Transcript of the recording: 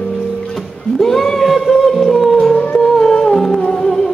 Baby.